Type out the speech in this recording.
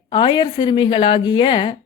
ஆயர் சிறுமிகளாகிய.